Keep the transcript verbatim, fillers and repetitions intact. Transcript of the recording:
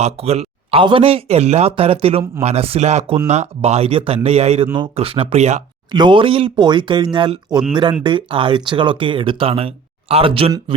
വാക്കുകൾ. അവനെ എല്ലാ തരത്തിലും മനസ്സിലാക്കുന്ന ഭാര്യ തന്നെയായിരുന്നു കൃഷ്ണപ്രിയ. ലോറിയിൽ പോയി കഴിഞ്ഞാൽ ഒന്ന് രണ്ട് ആഴ്ചകളൊക്കെ എടുത്താണ് അർജുൻ.